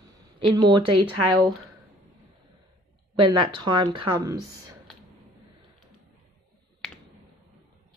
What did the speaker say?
in more detail when that time comes.